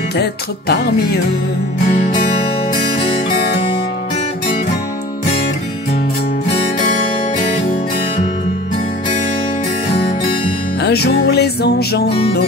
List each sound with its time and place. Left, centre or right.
0.2 s music: left
3.0 s music: left
10.8 s music: left